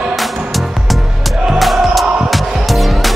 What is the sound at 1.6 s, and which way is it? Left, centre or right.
Music, centre.